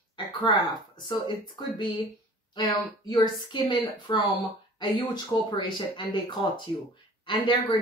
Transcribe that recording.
A craft. So it could be you're skimming from a huge corporation and they caught you. And they're going